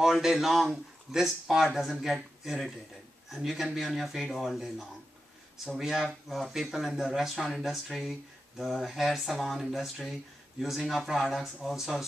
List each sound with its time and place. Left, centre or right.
0.0 s speech: centre